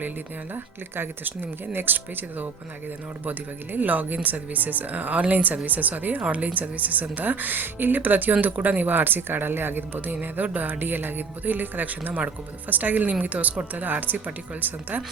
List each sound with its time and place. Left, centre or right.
0.5 s speech: right